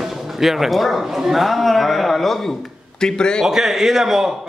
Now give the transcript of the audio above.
We are ready. I love you. Ti prego. Ok, idemo.